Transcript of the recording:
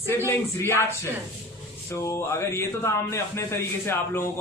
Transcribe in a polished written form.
Siblings reaction. So अगर ये तो था हमने अपने तरीके से आप लोगों को।